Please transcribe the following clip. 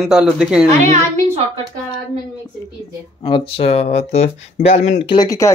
तालु दिखेण। अरे आज मैंने शॉर्टकट करा, आज मैंने मिक्सी में पीस दिया। अच्छा, तो ब्याल में किले की क्या?